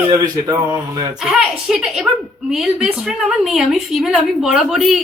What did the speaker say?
যাবে সেটাও আমার মনে আছে। হ্যাঁ, সেটা এবার mail best friend আমার নেই, আমি ফিমেল, আমি বরাবরই।